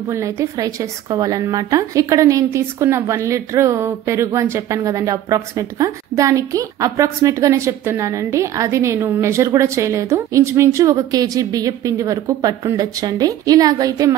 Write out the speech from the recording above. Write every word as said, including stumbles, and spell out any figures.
అయితే ఫ్రై చేసుకోవాలన్నమాట. ఇక్కడ నేను తీసుకున్న వన్ లీటర్ పెరుగు అని చెప్పాను కదండి అప్రాక్సిమేట్ గా, దానికి అప్రాక్సిమేట్ గానే చెప్తున్నానండి, అది నేను మెజర్ కూడా చేయలేదు. ఇంచుమించు ఒక కేజీ బియ్యం పిండి వరకు పట్టుండొచ్చండి. ఇలాగైతే.